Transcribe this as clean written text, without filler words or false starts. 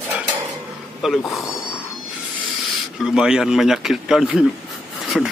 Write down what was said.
Aduh, lumayan menyakitkan.